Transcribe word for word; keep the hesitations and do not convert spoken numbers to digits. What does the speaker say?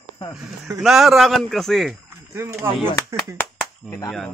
Naharangan kasi. Yung mukha mo. Mm, yan.